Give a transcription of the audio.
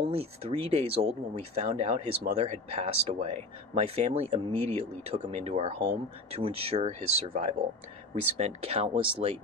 Only 3 days old when we found out his mother had passed away. My family immediately took him into our home to ensure his survival. We spent countless late